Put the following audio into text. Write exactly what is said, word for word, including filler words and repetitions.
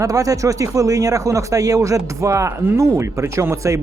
На двадцять шостій хвилині рахунок стає уже два нуль. Причому цей